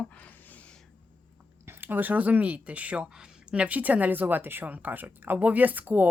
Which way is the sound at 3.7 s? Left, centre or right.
Right.